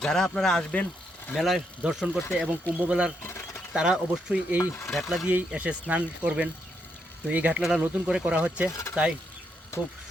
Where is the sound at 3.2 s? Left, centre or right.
Left.